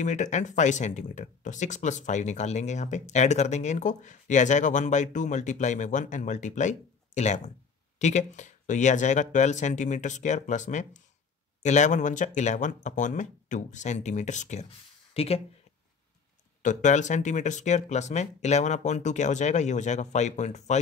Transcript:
And 5 centimetre, तो 6 plus 5 निकाल लेंगे, यहाँ पे ऐड कर देंगे इनको, ये आ जाएगा 1/2 मल्टीप्लाई में 1 एंड मल्टीप्लाई 11, ठीक है। तो ये आ जाएगा 12 centimetre square plus में 11 1 जा 11 अपॉन में 2 सेंटीमीटर स्क्वायर, ठीक है। तो 12 centimetre square plus में 11 अपॉन 2 क्या हो जाएगा, ये हो जाएगा 5.5।